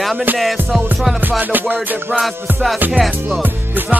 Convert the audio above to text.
I'm an asshole trying to find a word that rhymes besides cash flow. 'Cause